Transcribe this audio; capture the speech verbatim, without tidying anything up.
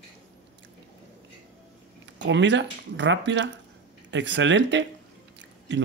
Comida rápida, excelente.